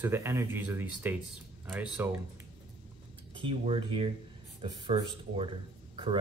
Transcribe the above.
To the energies of these states. All right, so key word here, the first order, correct?